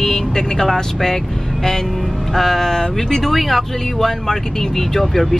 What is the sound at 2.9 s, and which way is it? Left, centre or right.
Speech, centre.